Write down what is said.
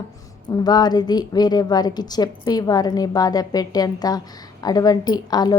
వారిది వేరే వారికి చెప్పి వారిని బాధ పెట్టేంత అటువంటి.